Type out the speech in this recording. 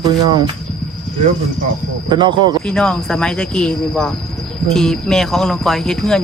พี่น้อง เดี๋ยวเป็นออกโคก เป็นนอกโคก พี่น้องสมัยตะกี้นี่บอกที่แม่ของน้องก้อยเฮ็ดเฮือน